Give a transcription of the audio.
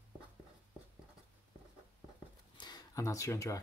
And that's your interaction.